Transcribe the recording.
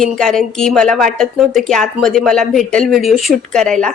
कारण की मला वाटत नव्हतं की आतमध्ये मला भेटेल व्हिडिओ शूट करायला.